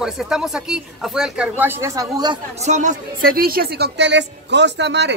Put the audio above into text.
Estamos aquí afuera del Car Wash de San Judas. Somos Ceviches y Cócteles Costamare.